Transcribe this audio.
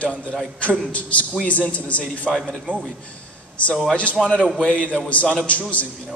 Done that I couldn't squeeze into this 85-minute movie. So I just wanted a way that was unobtrusive.